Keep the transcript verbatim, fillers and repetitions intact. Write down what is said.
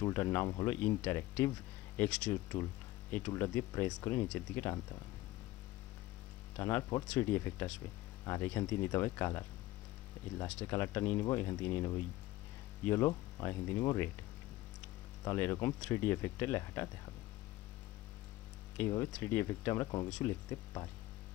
টুলটার নাম হলো interactive extrude টুল। এই টুলটা দিয়ে প্রেস করে নিচের দিকে টানতে হবে। টানার পর three D effect আসবে। আর এখান থেকে নিতে হবে কালার। এই লাস্টের কালারটা নিয়ে নেবো, এখান থেকে নিয়ে নেবো ইয়েলো, আর এখান থেকে নেবো রেড। তাহলে এরকম থ্রি ডি এফেক্টের লেখাটা দেখাবে। এইভাবে থ্রি ডি এফেক্টে আমরা কোনো কিছু লিখতে পারি।